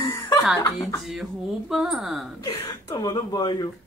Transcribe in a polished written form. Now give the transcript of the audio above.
Tá me derrubando. Tomando banho.